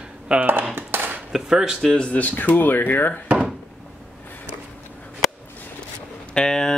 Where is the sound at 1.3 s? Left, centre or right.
Centre.